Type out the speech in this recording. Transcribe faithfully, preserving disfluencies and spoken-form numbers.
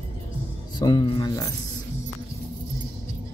Son a las